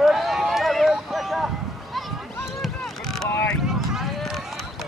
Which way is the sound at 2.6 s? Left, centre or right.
Centre.